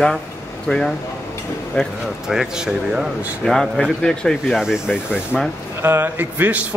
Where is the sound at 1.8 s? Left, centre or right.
Left.